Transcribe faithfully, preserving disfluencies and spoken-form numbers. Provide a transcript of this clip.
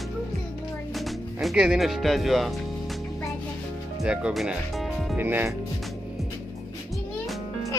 എനിക്ക് ഏതിനാ ഇഷ്ടാ ജുവാ? ജാക്കോബിനെ. പിന്നെ?